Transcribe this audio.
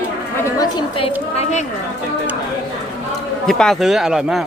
หมายถึงว่าชิมไปปลาแห้งเหรอ ที่ป้าซื้ออร่อยมาก